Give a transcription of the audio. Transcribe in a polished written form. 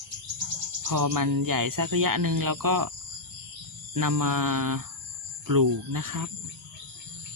พอมันใหญ่สักระยะหนึ่งเราก็ นำมา ปลูกนะครับ